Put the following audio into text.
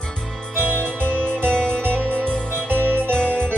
(no speech)